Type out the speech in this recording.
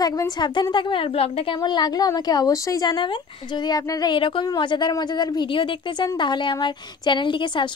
থাকবেন, সাবধানে থাকবেন। আর ব্লগটা কেমন লাগলো আমাকে অবশ্যই জানাবেন। যদি আপনারা এরকমই মজাদার মজাদার ভিডিও দেখতে চান তাহলে আমার চ্যানেলটিকে সাবস্ক্রাইব।